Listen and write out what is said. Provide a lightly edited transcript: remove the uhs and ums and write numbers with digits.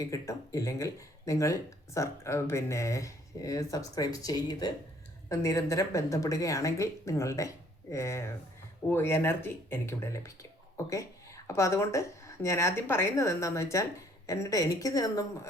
കിട്ടും. ഇല്ലെങ്കിൽ നിങ്ങൾ പിന്നെ സബ്സ്ക്രൈബ് ചെയ്ത് നിരന്തരം ബന്ധപ്പെടുകയാണെങ്കിൽ നിങ്ങളുടെ എനർജി എനിക്കിവിടെ ലഭിക്കും. ഓക്കെ, അപ്പോൾ അതുകൊണ്ട് ഞാൻ ആദ്യം പറയുന്നത് എന്താണെന്ന് വെച്ചാൽ, എനിക്ക് ഒന്നും.